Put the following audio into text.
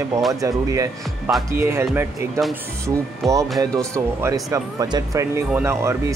बहुत ज़रूरी है। बाकी ये हेलमेट एकदम सुपर्ब है दोस्तों, और इसका बजट फ्रेंडली होना और भी।